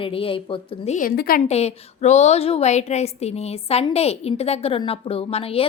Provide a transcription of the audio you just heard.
Ready అయిపోతుంది. ఎందుకంటే రోజు వైట్ రైస్ తిని సండే ఇంటి దగ్గర ఉన్నప్పుడు మనం.